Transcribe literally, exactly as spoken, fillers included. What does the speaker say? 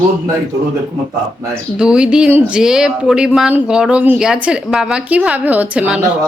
রোদ নাই তো, রোদের কোনো তাপ নাই। দুই দিন যে পরিমাণ গরম গেছে বাবা, কিভাবে হচ্ছে মানুষ।